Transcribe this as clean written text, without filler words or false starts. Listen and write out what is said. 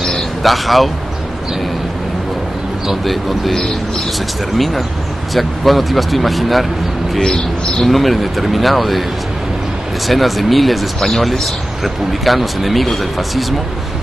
Dachau, donde los exterminan. O sea, ¿cuándo te ibas tú a imaginar que un número indeterminado de decenas de miles de españoles republicanos, enemigos del fascismo,